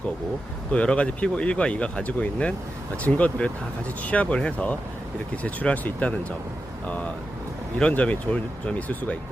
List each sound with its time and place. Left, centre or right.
0.7 s speech: centre